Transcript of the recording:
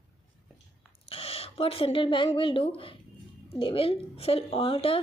What central bank will do? They will sell all the